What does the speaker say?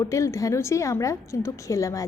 Hotel ধানুজেই আমরা কিন্তু খেলাম।